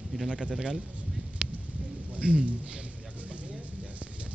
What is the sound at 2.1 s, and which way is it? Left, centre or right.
Speech, right.